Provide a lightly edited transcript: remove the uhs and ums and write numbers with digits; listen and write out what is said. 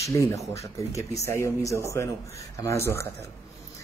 شلەی نەخۆشەکەوی کە پیسایی و میزە و خوێن و ئەمان زۆر خەتەرن.